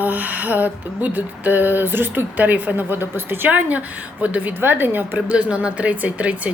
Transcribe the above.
Зростуть тарифи на водопостачання, водовідведення приблизно на 30-30.